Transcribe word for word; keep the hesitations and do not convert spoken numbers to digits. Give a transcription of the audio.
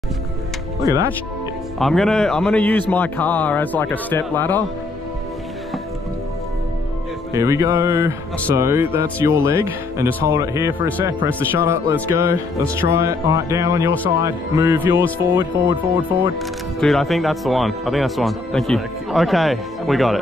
Look at that shit. I'm gonna, I'm gonna use my car as like a step ladder. Here we go. So that's your leg, and just hold it here for a sec. Press the shutter, let's go. Let's try it. All right, down on your side. Move yours forward, forward, forward, forward. Dude, I think that's the one. I think that's the one. Thank you. Okay, we got it.